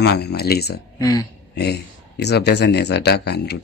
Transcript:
Amemaliza. Hizo pesa naweza taka.